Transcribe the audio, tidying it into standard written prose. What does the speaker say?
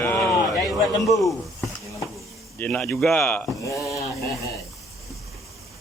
Jadi buat lembu. Dia nak juga.